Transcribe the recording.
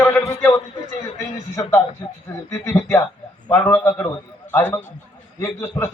विद्या होती ती श्रद्धा, ती विद्या पांडुरंगाकडे होती. आणि मग एक दिवस.